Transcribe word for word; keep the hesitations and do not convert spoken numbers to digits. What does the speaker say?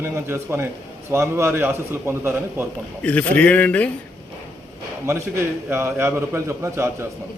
వినియోగం చేసుకొని స్వామివారి ఆశీస్సులు పొందుతారని కోరుకుంటున్నాం. ఇది ఫ్రీ అండి? మనిషికి యా- యాభై రూపాయలు చొప్పున ఛార్జ్ చేస్తున్నాం.